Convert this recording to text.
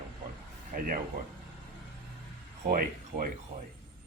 ก่อน เขย่าก่อน คอย คอย คอย